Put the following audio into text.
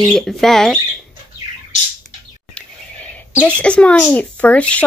Vette. This is my first